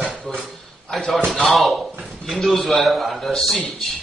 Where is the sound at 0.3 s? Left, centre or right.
Centre.